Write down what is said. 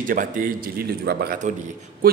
Jabate ye jeli lujurabagatɔ de ye ko.